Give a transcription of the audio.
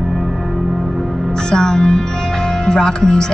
Some rock music.